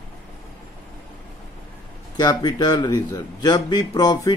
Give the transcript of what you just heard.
Capital reserve. जब भी profit.